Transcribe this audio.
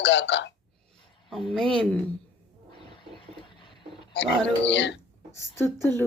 గాక. ఆమేన్. వారు స్తుతులు.